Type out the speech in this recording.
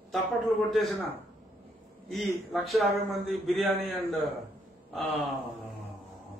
తప్పట్లు కొట్టేసిన ఈ 1,50,000 మంది బిర్యానీ అండ్.